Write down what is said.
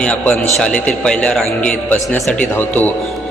आपण शाळेतील पहिल्या रांगेत बसण्यासाठी धावतो.